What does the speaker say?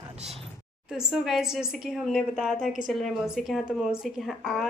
तो so guys, जैसे कि हमने बताया था कि चल रहे हैं मौसी के यहाँ, तो मौसी के यहाँ आ